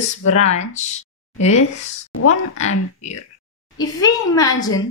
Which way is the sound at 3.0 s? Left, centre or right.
Centre.